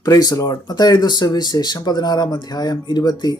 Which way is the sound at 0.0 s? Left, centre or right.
Left.